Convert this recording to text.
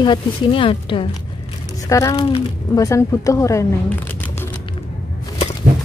Lihat di sini ada. Sekarang mbasan butuh ora eneng.